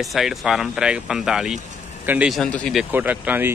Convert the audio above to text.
اس side farm track 45، condition تسیں دیکھو ٹریکٹراں دی۔